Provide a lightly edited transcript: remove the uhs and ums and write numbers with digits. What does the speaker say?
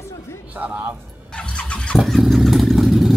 Shut up.